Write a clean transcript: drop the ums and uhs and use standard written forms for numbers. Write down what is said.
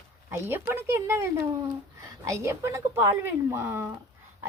ஐயப்பனுக்கு என்ன வேணும்? ஐயப்பனுக்கு பால் வேணுமா?